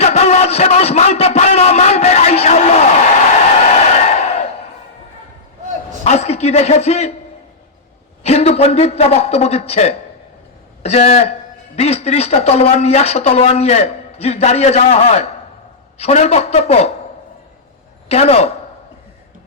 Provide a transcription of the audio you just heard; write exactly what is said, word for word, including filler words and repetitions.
বাংলাদেশের মানুষ মানতে পারে না, মানবে না ইনশাআল্লাহ। আজকে কি দেখেছি? হিন্দু পণ্ডিতরা বক্তব্য দিচ্ছে যে বিশ ত্রিশটা তলোয়ার নিয়ে, একশো তলোয়ার নিয়ে যদি দাঁড়িয়ে যাওয়া হয়, শোনেন বক্তব্য কেন?